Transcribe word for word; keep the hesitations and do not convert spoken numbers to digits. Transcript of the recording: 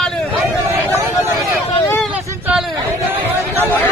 నశించాలి.